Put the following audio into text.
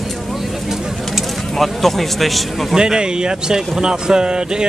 Maar toch niet slecht. Nee, je hebt zeker vanaf de